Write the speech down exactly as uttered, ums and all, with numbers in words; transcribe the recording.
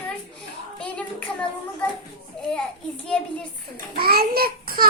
Benim kanalımı da e, izleyebilirsiniz. Ben de.